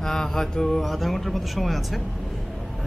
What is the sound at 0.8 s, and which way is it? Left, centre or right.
Speech, centre.